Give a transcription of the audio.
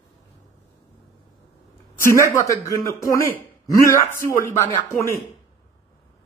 Ti nèg nwa tèt grenn nan konnen, milat siwo libanè a konnen.